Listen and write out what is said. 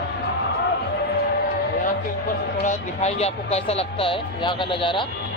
यहाँ के ऊपर से थोड़ा दिखाएंगे आपको कैसा लगता है यहाँ का नज़ारा।